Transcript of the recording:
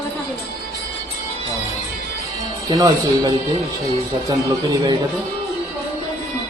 থাকে না। কেন হয়েছে এই বাড়িতে, সেই সাতচাঁদ ব্লকের এই বাড়িটাতে?